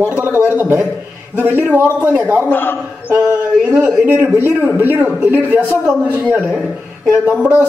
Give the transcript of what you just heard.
വാർത്തകളൊക്കെ വരുന്നുണ്ട്. ഇത് വലിയൊരു വാർത്ത തന്നെയാണ്. കാരണം ഇത് ഇതിന്റെ ഒരു വലിയൊരു വലിയൊരു വലിയൊരു രസം എന്താണെന്ന് വെച്ച് കഴിഞ്ഞാൽ നമ്മുടെ